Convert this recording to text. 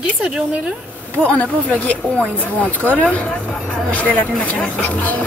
Cette journée-là? On n'a pas vlogué au niveau en tout cas là. Je vais laver ma caméra aujourd'hui.